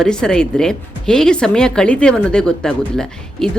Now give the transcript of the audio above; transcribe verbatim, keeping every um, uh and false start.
ಪರಿಸರ ಇದ್ದರೆ ಹೇಗೆ ಸಮಯ ಕಳೀತೇವೆ ಅನ್ನೋದೇ ಗೊತ್ತಾಗೋದಿಲ್ಲ. ಇದು.